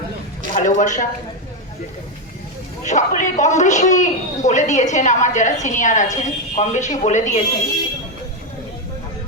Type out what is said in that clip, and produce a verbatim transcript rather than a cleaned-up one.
ভালোবাসা। সকলে কম বেশি বলে দিয়েছেন, আমার যারা সিনিয়র আছেন কম বেশি বলে দিয়েছেন।